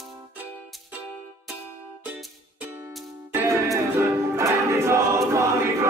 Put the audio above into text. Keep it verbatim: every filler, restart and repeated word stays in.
And it's all funny.